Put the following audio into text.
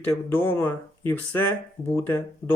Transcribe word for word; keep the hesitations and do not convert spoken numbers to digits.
Вдома, і все буде добре.